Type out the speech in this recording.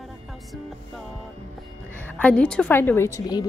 I need to find a way to be able